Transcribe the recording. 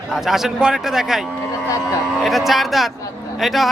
আচ্ছা, আসেন পরেরটা দেখাই। এটা 4 দাঁত। এটা 4 দাঁত। এটা।